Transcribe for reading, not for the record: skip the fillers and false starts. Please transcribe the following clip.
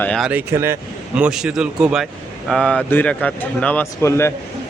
আর এইখানে মসজিদুল কুবায় 2 রাকাত নামাজ পড়লে।